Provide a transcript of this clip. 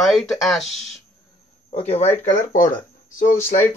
White ash. Okay, white color powder. So slight.